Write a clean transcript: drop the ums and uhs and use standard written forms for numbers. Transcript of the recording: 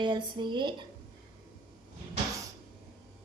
వేయాల్సినవి.